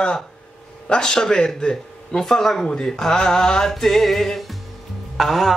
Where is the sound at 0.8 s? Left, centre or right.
Centre.